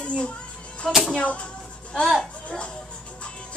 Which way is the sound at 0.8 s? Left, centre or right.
Centre.